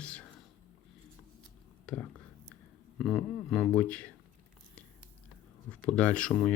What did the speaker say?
Так, ну, мабуть, в подальшому.